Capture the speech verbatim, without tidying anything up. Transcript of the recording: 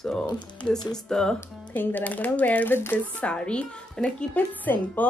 So this is the thing that I'm gonna wear with this sari. I'm gonna keep it simple.